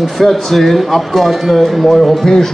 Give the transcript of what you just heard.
2014 Abgeordneter im Europäischen